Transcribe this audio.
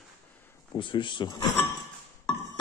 Бусвирсу.